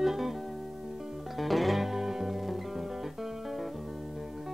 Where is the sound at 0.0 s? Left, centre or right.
Centre.